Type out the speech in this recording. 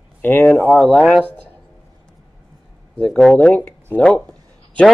And our last, is it gold ink? Nope.